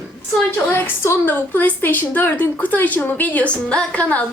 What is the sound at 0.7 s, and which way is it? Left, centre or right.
A woman's voice, left.